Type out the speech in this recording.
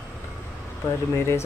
पर मेरे।